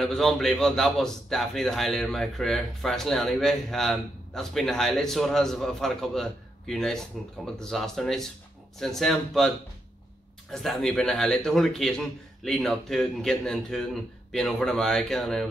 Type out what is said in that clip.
It was unbelievable. That was definitely the highlight of my career, professionally anyway. That's been the highlight. So it has. I've had a couple of good nights and a couple of disaster nights since then, but it's definitely been a highlight. The whole occasion leading up to it and getting into it and being over in America, and it